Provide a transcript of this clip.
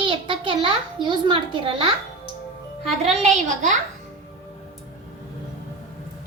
ಎತ್ತಕ್ಕೆಲ್ಲ use ಮಾಡ್ತೀರಲ್ಲ, ಅದರಲ್ಲೇ ಇವಾಗ.